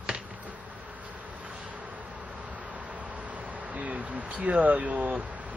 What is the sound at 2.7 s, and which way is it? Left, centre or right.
Speech, right.